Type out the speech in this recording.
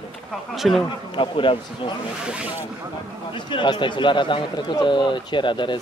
Cine? Acum realul sezonul ăsta, mai știu. Asta e culoarea de anul trecut, ce era de.